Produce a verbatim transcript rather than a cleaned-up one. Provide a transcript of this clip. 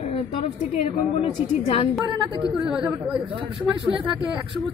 তরফ থেকে এরকম কোনো চিঠি যান পারে না তো কি করে? সবসময় শুয়ে থাকে একশো।